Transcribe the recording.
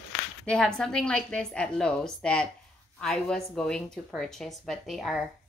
They have something like this at Lowe's that I was going to purchase, but they are